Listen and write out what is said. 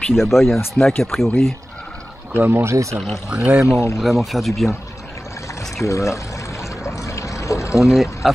Puis là-bas, il y a un snack a priori. Quoi à manger, ça va vraiment, vraiment faire du bien. Parce que voilà, on est à